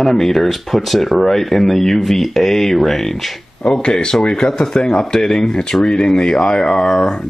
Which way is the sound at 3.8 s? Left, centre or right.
Left.